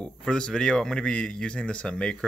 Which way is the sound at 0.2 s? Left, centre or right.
Centre.